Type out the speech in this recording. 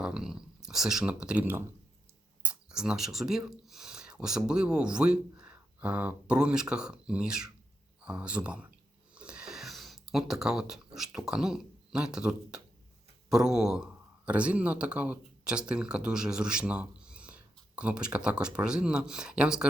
Все, що не потрібно з наших зубів, особливо в проміжках між зубами. От така от штука. Ну, знаєте, тут прорезинна така от частинка дуже зручна. Кнопочка також прорезинна. Я вам скажу,